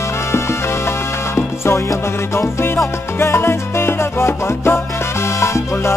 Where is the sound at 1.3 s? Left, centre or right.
Left.